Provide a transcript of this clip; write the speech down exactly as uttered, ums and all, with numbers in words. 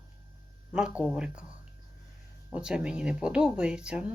На ковриках. Оце мені не подобається. Ну,